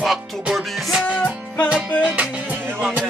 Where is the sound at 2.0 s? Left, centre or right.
Right.